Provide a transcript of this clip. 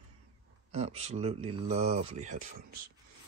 Absolutely lovely headphones.